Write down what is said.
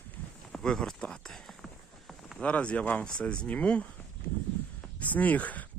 Вигортати. Зараз я вам все зніму. Сніг.